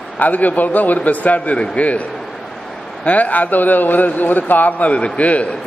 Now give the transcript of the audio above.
அதுக்கு அப்புறம் தான் ஒரு பஸ் ஸ்டாண்ட் இருக்குது, அந்த ஒரு ஒரு ஒரு கார்னர் இருக்குது.